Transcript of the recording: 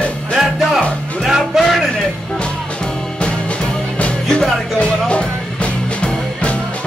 That dark without burning it, you got it going on.